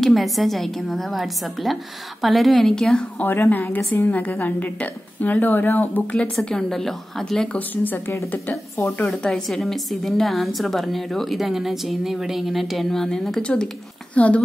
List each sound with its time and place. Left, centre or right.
0.0 s a woman's voice: centre
3.3 s a woman's voice: left
6.4 s a woman's voice: centre
7.5 s a woman's voice: left
9.5 s a woman's voice: centre
13.4 s a woman's voice: centre